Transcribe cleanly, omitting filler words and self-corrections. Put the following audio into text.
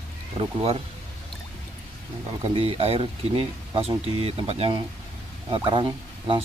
Baru keluar. Nah, kalau ganti air gini langsung di tempat yang terang, langsung.